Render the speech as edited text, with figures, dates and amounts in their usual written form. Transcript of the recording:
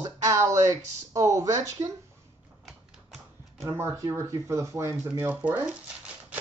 Alex Ovechkin. And a marquee rookie for the Flames, Emile Poirier.